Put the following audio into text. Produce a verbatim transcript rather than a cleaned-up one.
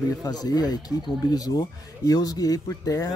Fazer, a equipe mobilizou e eu os guiei por terra.